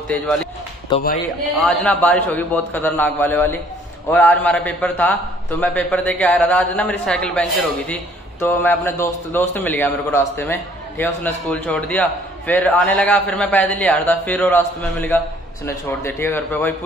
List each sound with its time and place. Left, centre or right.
0.1 s a man's voice: centre
0.9 s speech: centre
1.9 s a man's voice: centre